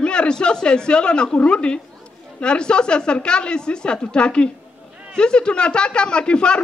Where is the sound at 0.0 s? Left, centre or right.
Left.